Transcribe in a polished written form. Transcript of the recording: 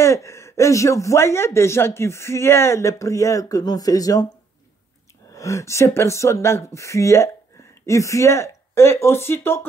Et je voyais des gens qui fuyaient les prières que nous faisions. Ces personnes-là fuyaient, ils fuyaient. Et aussitôt que